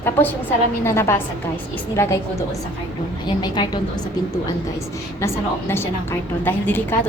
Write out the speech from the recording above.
Tapos yung salamin na nabasag, guys, is nilagay ko doon sa karton. Ayan, may karton doon sa pintuan, guys. Nasa loob na siya ng karton dahil delikado.